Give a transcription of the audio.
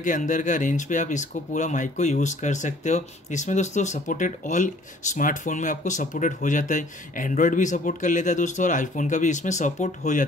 के अंदर का रेंज पे आप इसको पूरा माइक को यूज़ कर सकते हो। इसमें दोस्तों supported all smartphone में आपको सपोर्टेड हो जाता है, एंड्रॉयड भी सपोर्ट कर लेता है दोस्तों और आईफोन का भी इसमें सपोर्ट हो जाता है।